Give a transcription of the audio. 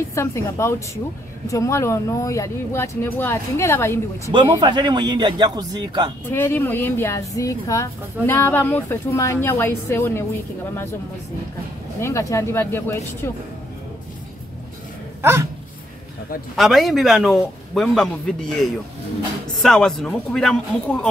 Something about you nti omuwala ono yali bwati ne bwati, ng'era abayimbi bwe Bwe mufa teri muyimbi ajja kuziika. Teri muyimbi aziika, n'abamu ffe tumanya wayiseewo ne wiiki nga bamaze omuziika, naye nga kyandibadde bwe kityo. Abayimbi bano bwe muba mu vidiyo eyo saawa zino mukubira.